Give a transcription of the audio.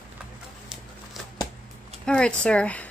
All right, sir.